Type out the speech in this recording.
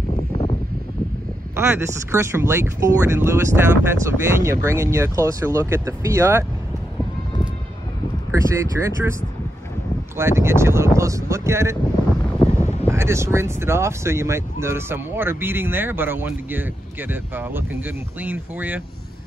Hi, this is Chris from Lake Ford in Lewistown, Pennsylvania, bringing you a closer look at the Fiat. Appreciate your interest. Glad to get you a little closer look at it. I just rinsed it off, so you might notice some water beading there, but I wanted to get it looking good and clean for you.